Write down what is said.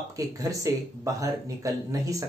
आपके घर से बाहर निकल नहीं सकते।